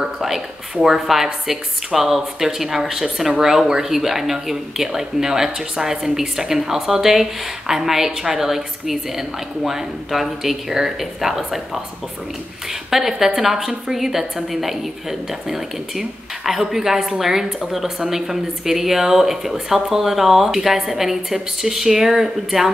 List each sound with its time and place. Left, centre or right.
0.0 s a woman's voice: centre
12.9 s a woman's voice: centre